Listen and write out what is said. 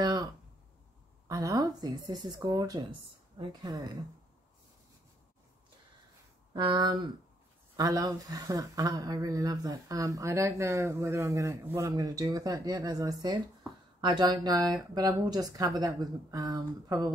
Now, I love this. This is gorgeous. Okay. I really love that. I don't know whether what I'm gonna do with that yet, as I said. I don't know, but I will just cover that with probably.